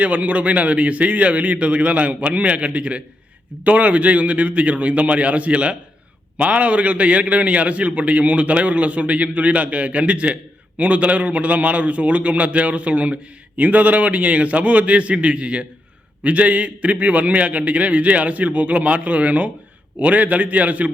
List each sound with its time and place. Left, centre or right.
0.0 s a man's voice: right